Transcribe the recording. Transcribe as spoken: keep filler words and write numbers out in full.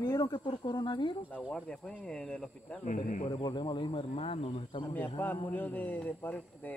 Vieron que por coronavirus. La guardia fue del hospital. Pero volvemos a lo mismo, hermano, nos estamos Mi papá murió de, de, paro, de